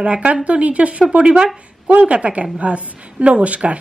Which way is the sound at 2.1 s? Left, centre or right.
Right.